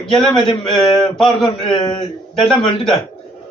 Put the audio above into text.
Gelemedim. Pardon, dedem öldü de.